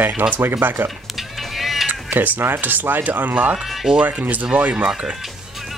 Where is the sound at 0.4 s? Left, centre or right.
Right.